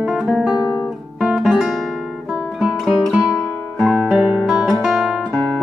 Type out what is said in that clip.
(no speech)